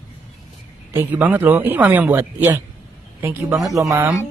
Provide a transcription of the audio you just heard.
Thank you banget loh. Ini Mami yang buat. Ya. Thank you banget loh, Mam.